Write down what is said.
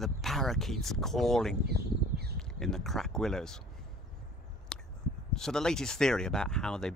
The parakeets calling in the crack willows. So the latest theory about how they